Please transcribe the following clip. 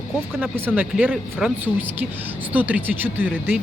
Упаковка написана еклери французькі, 134.